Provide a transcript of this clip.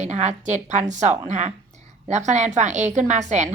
นะคะ7,200นะคะ แล้วคะแนนฝั่ง A ขึ้นมาแสน